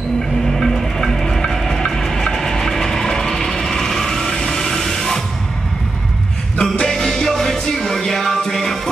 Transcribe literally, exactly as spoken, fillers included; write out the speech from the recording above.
넌 내 기억을 지워야 돼.